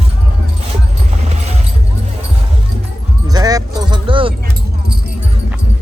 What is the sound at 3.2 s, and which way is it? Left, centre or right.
Music, centre.